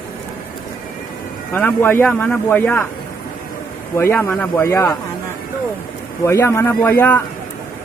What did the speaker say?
Mana buaya? Mana buaya? Buaya mana buaya? Mana tuh? Buaya mana buaya?